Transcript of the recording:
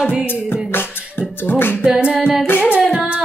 Dirna, Tum tanana dirna.